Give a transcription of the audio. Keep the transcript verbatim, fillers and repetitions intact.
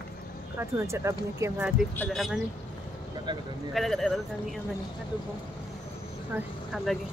ꯈꯔ ꯊꯨꯅ ꯆꯠꯂꯕꯅꯤ, ꯀꯦꯃꯦꯔꯥꯗꯤ ꯐꯖꯔꯝꯃꯅꯤ, ꯀꯗ ꯀꯗ ꯀꯗ ꯅꯤꯛꯑꯝꯃꯅꯤ꯫ ꯑꯗꯨꯕꯨ ꯍꯣꯏ, ꯍꯜꯂꯒꯦ꯫